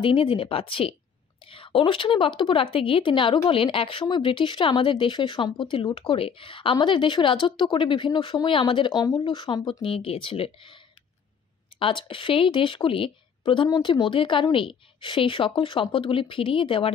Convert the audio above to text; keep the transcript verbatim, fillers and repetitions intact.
দিনে দিনে পাচ্ছি। অনুষ্ঠানে বক্তব্য রাখতে গিয়ে তিনি আরও বলেন, একসময় ব্রিটিশরা আমাদের দেশের সম্পত্তি লুট করে আমাদের দেশে রাজত্ব করে বিভিন্ন সময়ে আমাদের অমূল্য সম্পদ নিয়ে গিয়েছিলেন। আজ সেই দেশগুলি প্রধানমন্ত্রী মোদীর কারণেই সেই সকল সম্পদগুলি ফিরিয়ে দেওয়ার।